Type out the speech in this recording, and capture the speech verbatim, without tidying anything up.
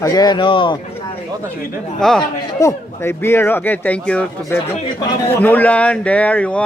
Again, oh. Oh, oh, may beer. Again, thank you to Beb. Nulan, there you are.